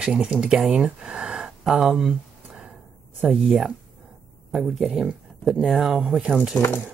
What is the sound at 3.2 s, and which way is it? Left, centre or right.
Speech, centre.